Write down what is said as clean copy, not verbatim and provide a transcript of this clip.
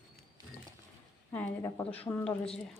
হ্যাঁ, যেটা কত সুন্দর হয়েছে।